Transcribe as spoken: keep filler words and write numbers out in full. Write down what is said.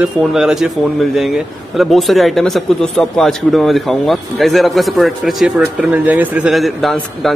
Phone वगैरह चाहिए, phone मिल जाएंगे। मतलब बहुत सारे आइटम है, सब कुछ दोस्तों आपको आज की वीडियो में दिखाऊंगा। गाइस अगर आपको ऐसे प्रोडक्टर चाहिए, प्रोडक्टर मिल जाएंगे। इस तरह से डांस डांस।